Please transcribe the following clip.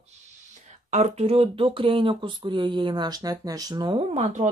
Ar turiu du kreinikus, kurie įeina, aš net nežinau. Man atrodo,